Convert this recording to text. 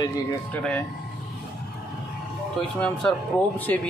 Detector है। तो इसमें हम सर प्रोब से भी।